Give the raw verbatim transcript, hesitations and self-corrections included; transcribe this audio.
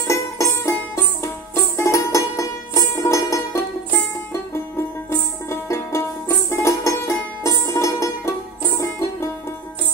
(no speech)